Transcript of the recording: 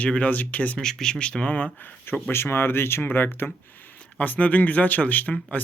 Birazcık kesmiş pişmiştim ama çok başım ağrıdığı için bıraktım. Aslında dün güzel çalıştım.